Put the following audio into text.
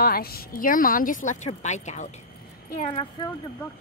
Gosh, your mom just left her bike out. Yeah, and I filled the bucket.